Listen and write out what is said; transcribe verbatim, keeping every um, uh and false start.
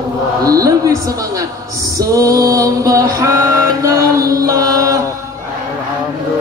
Lebih semangat. Subhanallah.